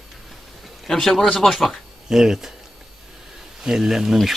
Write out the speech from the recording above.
Hemşire burası boş bak. Evet. Ellenmemiş.